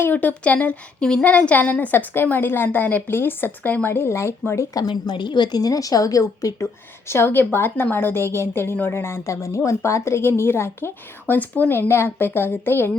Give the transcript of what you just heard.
YouTube channel. ನೀವು ಇನ್ನೂ ನನ್ನ ಚಾನಲ್ನ ಸಬ್ಸ್ಕ್ರೈಬ್ ಮಾಡಿಲ್ಲ ಅಂತ ಅಂದರೆ ಪ್ಲೀಸ್ ಸಬ್ಸ್ಕ್ರೈಬ್ ಮಾಡಿ, ಲೈಕ್ ಮಾಡಿ, ಕಮೆಂಟ್ ಮಾಡಿ. ಇವತ್ತಿನ ದಿನ ಶಾವಿಗೆ ಉಪ್ಪಿಟ್ಟು, ಶಾವಿಗೆ ಬಾತ್ನ ಮಾಡೋದು ಹೇಗೆ ಅಂತೇಳಿ ನೋಡೋಣ ಅಂತ ಬನ್ನಿ. ಒಂದು ಪಾತ್ರೆಗೆ ನೀರು ಹಾಕಿ ಒಂದು ಸ್ಪೂನ್ ಎಣ್ಣೆ ಹಾಕಬೇಕಾಗುತ್ತೆ. ಎಣ್ಣೆ.